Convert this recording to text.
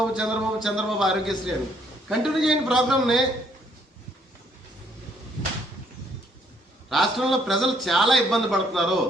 చంద్రబాబు చంద్రబాబు ఆరోగ్యశ్రీ అని కంటిన్యూ చేయండి ప్రోగ్రామ్ని. రాష్ట్రంలో ప్రజలు చాలా ఇబ్బంది పడుతున్నారు.